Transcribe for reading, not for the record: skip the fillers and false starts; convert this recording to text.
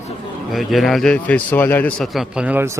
Genelde festivallerde satılan, panellerde.